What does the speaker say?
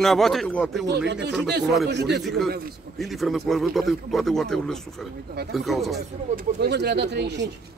Toate UAT-urile, indiferent de culoare politică, indiferent de culoare politică, toate UAT-urile suferă din cauza asta. Păi, vă, le-a dat 35.